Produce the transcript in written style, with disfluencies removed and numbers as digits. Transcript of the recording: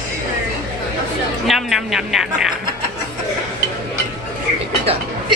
Nom, nom, nom, nom, nom. You're done.